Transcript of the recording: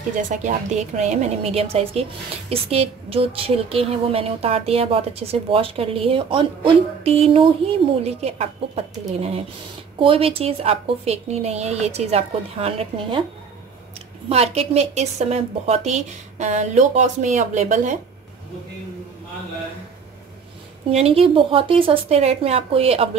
जैसा कि आप देख रहे हैं, मैंने मीडियम साइज़ की इसके जो छिलके हैं वो मैंने उतार दिया है, बहुत अच्छे से वॉश कर लिए है। और उन तीनों ही मूली के आपको पत्ते लेना है, कोई भी चीज़ आपको फेंकनी नहीं है, ये चीज़ आपको ध्यान रखनी है। मार्केट में इस समय बहुत ही लो कॉस्ट में ये अवेलेबल है, यानी कि बहुत ही सस्ते रेट में आपको ये अवेलेबल।